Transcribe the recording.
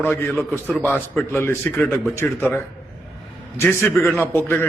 ಹೋಗಿ ಎಲ್ಲೋ ಕಸ್ತೂರ್ಬಾ ಹಾಸ್ಪಿಟಲ್ ಅಲ್ಲಿ ಸೀಕ್ರೆಟ್ ಆಗಿ ಬಚ್ಚಿಡ್ತಾರೆ. ಜೆಸಿಬಿಗಳನ್ನ ಪೋಕ್ಲಿಂಗ್.